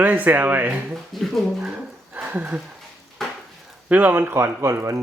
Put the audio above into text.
เลยแช่ไว้ หรือว่ามันขอนก้นมัน